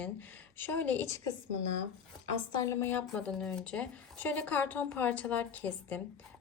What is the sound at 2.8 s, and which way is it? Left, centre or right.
Speech, left.